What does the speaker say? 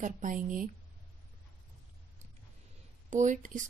कर पाएंगे। पोइट इस